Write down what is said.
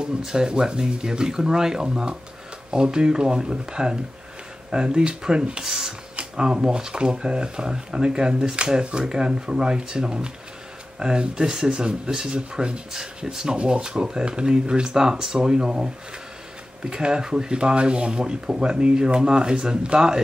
Wouldn't take wet media, but you can write on that or doodle on it with a pen. And these prints aren't watercolour paper, and again this paper again for writing on. And this isn't, this is a print, it's not watercolour paper, neither is that, so you know, be careful if you buy one what you put wet media on. That isn't, that